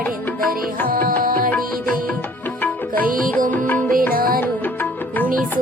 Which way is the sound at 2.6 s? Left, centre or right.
Left.